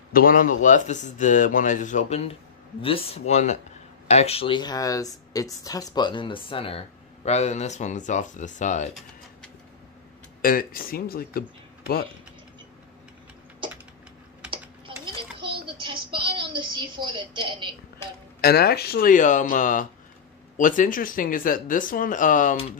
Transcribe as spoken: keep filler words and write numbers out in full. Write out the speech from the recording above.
The one on the left, this is the one I just opened. This one actually has its test button in the center, rather than this one that's off to the side. And it seems like the button. I'm gonna call the test button on the C four the detonate button. And actually, um, uh, what's interesting is that this one, um,